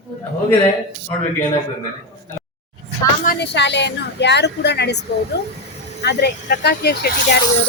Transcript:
ಹೋಗಿದೆ, ನೋಡ್ಬೇಕು ಏನಾಗ್ತದೆ ಅಂತೇಳಿ. ಸಾಮಾನ್ಯ ಶಾಲೆಯನ್ನು ಯಾರು ಕೂಡ ನಡೆಸಬಹುದು. ಆದರೆ ಪ್ರಕಾಶ್ ಜೆ ಶೆಟ್ಟಿಗಾರ್ ಇವರು.